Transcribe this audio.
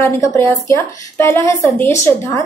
का प्रयास किया। पहला है संदेश सिद्धांत।